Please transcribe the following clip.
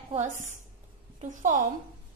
Aqueous to form.